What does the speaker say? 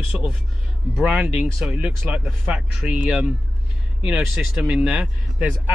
Sort of branding, so it looks like the factory you know, system in there. There's